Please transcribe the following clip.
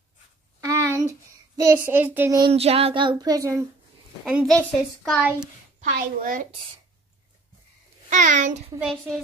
And this is the Ninjago prison. And this is Sky Pirates. And this is